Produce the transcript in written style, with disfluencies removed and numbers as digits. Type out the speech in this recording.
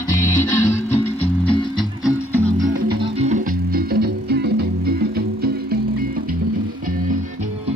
(no speech)